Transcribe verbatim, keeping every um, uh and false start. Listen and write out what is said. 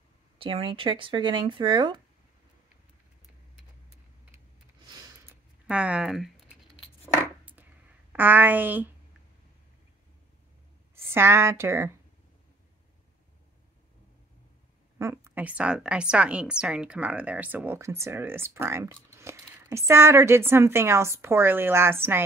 Do you have any tricks for getting through? Um, I sat or, oh, I saw, I saw ink starting to come out of there, so we'll consider this primed. I sat or did something else poorly last night.